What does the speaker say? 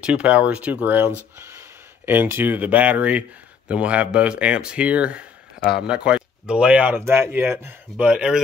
Two powers, two grounds into the battery. Then we'll have both amps here. Not quite the layout of that yet, but everything.